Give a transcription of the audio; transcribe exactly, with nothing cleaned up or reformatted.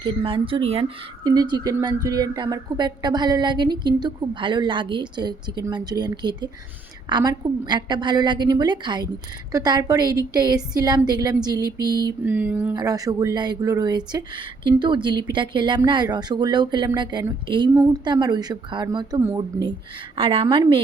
Chicken Manchurian, কিন্তু chicken মাঞ্চুরিয়ানটা আমার খুব একটা ভালো লাগেনি, কিন্তু খুব ভালো লাগে চিকেন মাঞ্চুরিয়ান খেতে। আমার খুব একটা ভালো লাগেনি বলে খাইনি। তো তারপরে এই দিকটায় এসছিলাম, দেখলাম জিলিপি, রসগোল্লা এগুলো রয়েছে, কিন্তু জিলিপিটা খেলাম না আর রসগোল্লাও খেলাম না। কেন এই মুহূর্তে আমার ওইসব খাওয়ার মতো মুড নেই। আর আমার মেয়ে।